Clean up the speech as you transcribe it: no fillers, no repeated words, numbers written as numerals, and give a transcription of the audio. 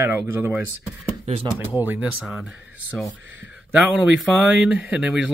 Out, because otherwise there's nothing holding this on. So that one will be fine, and then we just